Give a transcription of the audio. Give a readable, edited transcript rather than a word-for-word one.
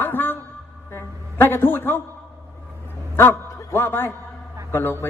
างทาง ราชทูตเขา เอ้าว่าไป ก็ลงไป